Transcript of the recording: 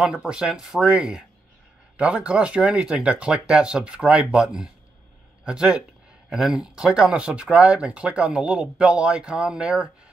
100% free. Doesn't cost you anything to click that subscribe button. That's it. And then click on the subscribe and click on the little bell icon there.